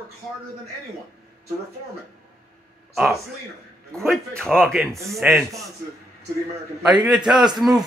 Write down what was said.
Harder than anyone to reform it. So it's leaner and Quit talking sense. To the American Are you going to tell us to move